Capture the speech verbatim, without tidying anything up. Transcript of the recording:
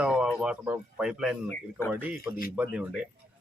Water pipe line ఇరకబడి కొద్దిగా ఇబ్బంది ఉండే.